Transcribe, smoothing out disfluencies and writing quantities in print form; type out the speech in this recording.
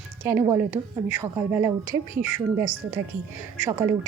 কেন বলো তো? আমি সকালবেলা উঠে ভীষণ ব্যস্ত থাকি। সকালে উঠে।